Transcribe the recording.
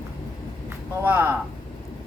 เพราะว่า